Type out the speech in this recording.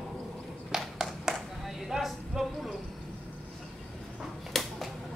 11-20.